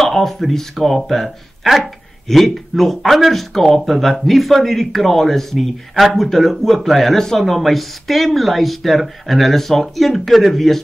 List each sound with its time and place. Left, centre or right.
0.0 s speech: centre